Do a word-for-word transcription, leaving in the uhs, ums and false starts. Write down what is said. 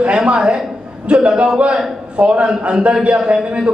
खैमा है जो लगा हुआ है। फौरन अंदर गया खैमे में तो।